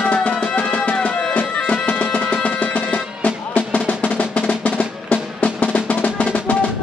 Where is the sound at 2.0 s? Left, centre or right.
Left.